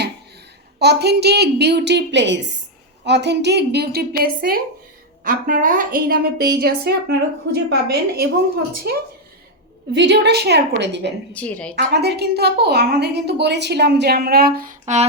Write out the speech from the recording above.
Authentic beauty place, authentic beauty প্লেসে আপনারা এই নামে পেজ আছে, আপনারা খুঁজে পাবেন এবং হচ্ছে ভিডিওটা শেয়ার করে দিবেন। জি, রাইট। আমাদের কিন্তু আপু, আমাদের কিন্তু বলেছিলাম যে আমরা